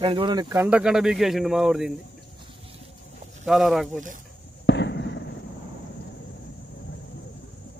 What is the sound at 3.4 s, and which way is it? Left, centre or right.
Speech, centre.